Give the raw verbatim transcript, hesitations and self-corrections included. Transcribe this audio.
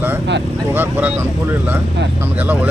ಹೋಗಾಕ್ ಬರಕ್ ಅನುಕೂಲ ಇಲ್ಲ ನಮಗೆಲ್ಲ. ಒಳ್ಳೆ.